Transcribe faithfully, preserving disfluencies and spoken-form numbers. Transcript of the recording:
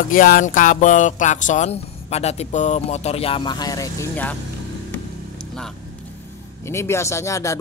Bagian kabel klakson pada tipe motor Yamaha R X ya. Nah, ini biasanya ada.